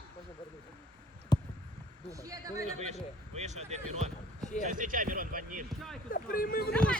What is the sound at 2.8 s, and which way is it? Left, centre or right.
Speech, right.